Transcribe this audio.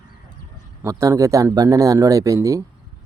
మొత్తానికైతే బండి అనేది అన్లోడ్ అయిపోయింది.